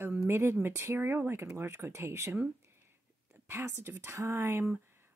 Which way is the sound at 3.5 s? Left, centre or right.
Right.